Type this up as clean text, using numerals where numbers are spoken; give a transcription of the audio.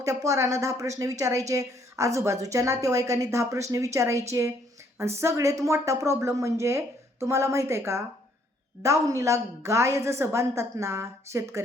त्या पोरानं 10 प्रश्न विचारायचे, आजूबाजूच्या नातेवाईकांनी 10 प्रश्न विचारायचे. आणि सगळ्यात मोठा प्रॉब्लेम म्हणजे तुम्हाला माहीत आहे का, दावणीला गाय जसं बांधतात ना शेतकरी.